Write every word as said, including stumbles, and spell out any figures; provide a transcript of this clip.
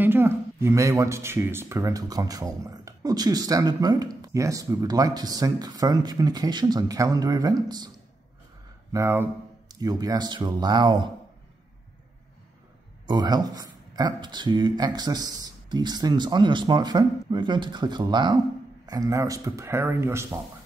You may want to choose parental control mode. We'll choose standard mode. Yes, we would like to sync phone communications and calendar events. Now you'll be asked to allow OHealth app to access these things on your smartphone. We're going to click allow, and now it's preparing your smartphone.